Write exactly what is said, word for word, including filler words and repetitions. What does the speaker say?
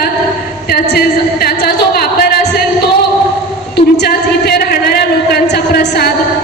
त्याचे त्याचा जो वापर असेल तो तुमच्याच इथे राहणाऱ्या लोकांचा प्रसाद.